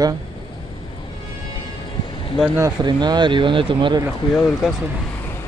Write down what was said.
Van a frenar y van a tomar el cuidado del caso.